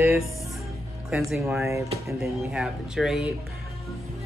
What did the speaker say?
This cleansing wipe, and then we have the drape.